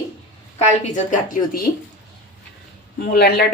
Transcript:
काल भिजत घातली होती मुलांना.